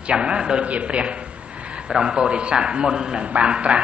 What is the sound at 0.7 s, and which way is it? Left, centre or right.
Speech, right.